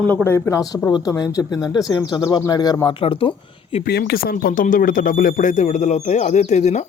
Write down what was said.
కూడా ఏపీ రాష్ట్ర ప్రభుత్వం ఏం చెప్పిందంటే, సీఎం చంద్రబాబు నాయుడు గారు మాట్లాడుతూ ఈ పీఎం కిసాన్ 19వ విడత డబ్బులు ఎప్పుడైతే విడుదలవుతాయో అదే తేదీన